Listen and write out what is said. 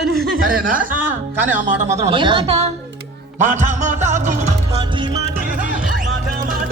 సరేనా? ఆ. కానీ ఆ మాట మాత్రం అలాగే. ఏ మాట? మాట మాటకు మాటి మాటి మాట.